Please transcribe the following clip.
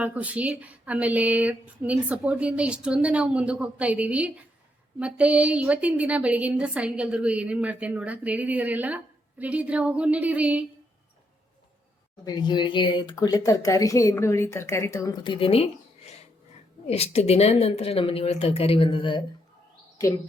ಖುಷಿ. ಆಮೇಲೆ ನಿಮ್ಮ ಸಪೋರ್ಟಿಂದ ಇಷ್ಟೊಂದು ನಾವು ಮುಂದಕ್ಕೆ ಹೋಗ್ತಾ ಇದ್ದೀವಿ. ಮತ್ತು ಇವತ್ತಿನ ದಿನ ಬೆಳಗ್ಗೆಯಿಂದ ಸಾಯಂಕಾಲದವರೆಗೂ ಏನೇನು ಮಾಡ್ತೇನೆ ನೋಡಕ್ಕೆ ರೆಡಿ ಇದೀರಲ್ಲ? ರೆಡಿ ಇದ್ರೆ ಹೋಗೋಣ ನಡೀರಿ. ಬೆಳಿಗ್ಗೆ ಬೆಳಿಗ್ಗೆ ಎದ್ದ ಕೂಡಲೇ ತರಕಾರಿ ನೋಡಿ, ತರಕಾರಿ ತೊಗೊಂಡು ಕೂತಿದ್ದೀನಿ. ಎಷ್ಟು ದಿನ ನಂತರ ನಮ್ಮ ಮನೆಯೊಳಗೆ ತರಕಾರಿ ಬಂದದ. ಕೆಂಪು.